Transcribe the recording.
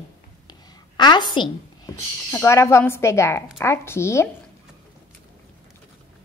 Assim. Agora, vamos pegar aqui.